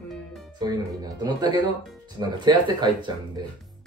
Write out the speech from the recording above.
そういうのもいいなと思ったけど、ちょっとなんか手汗かいちゃうんで。